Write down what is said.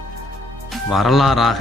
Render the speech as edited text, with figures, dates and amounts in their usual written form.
வரலாறாக.